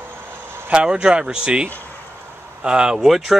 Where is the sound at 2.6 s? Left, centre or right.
Centre.